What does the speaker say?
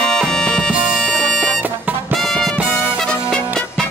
(no speech)